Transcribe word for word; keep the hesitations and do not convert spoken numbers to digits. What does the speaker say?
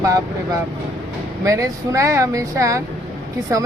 बाप रे बाप, मैंने सुना है हमेशा कि समय।